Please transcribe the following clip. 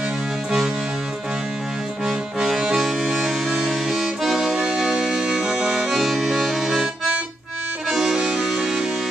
(no speech)